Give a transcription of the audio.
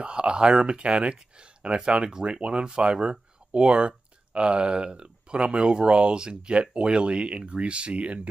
Hire a mechanic, and I found a great one on Fiverr, or put on my overalls and get oily and greasy and